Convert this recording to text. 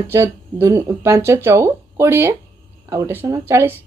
5 5 ଚଉ 20, ଆଉ ଗୋଟେ ଶୂନ, 40।